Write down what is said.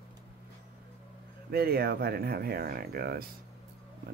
Video if I didn't have hair in it, guys.